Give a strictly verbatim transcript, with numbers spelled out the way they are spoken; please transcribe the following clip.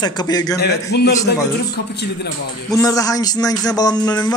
Kapıya gömme. İkisini Evet, bunları da bağlıyoruz. götürüp kapı kilidine bağlıyoruz. Bunları da hangisinden hangisine bağlandığının önemi var.